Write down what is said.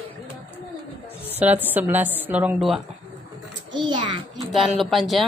111 Lorong 2. Iya. Dan lupa